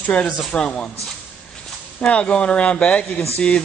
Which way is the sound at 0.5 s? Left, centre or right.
Centre.